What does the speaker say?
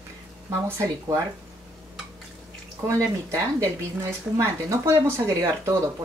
Vamos a licuar con la mitad del vino espumante. No podemos agregar todo.